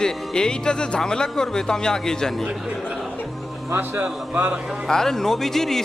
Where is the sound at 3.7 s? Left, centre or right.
Right.